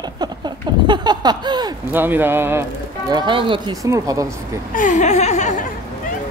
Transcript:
감사합니다. 내가 하야부사 티 스물 받아서 줄게.